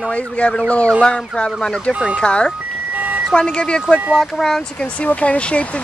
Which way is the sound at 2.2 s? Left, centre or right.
Centre.